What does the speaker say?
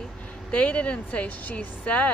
They didn't say she said.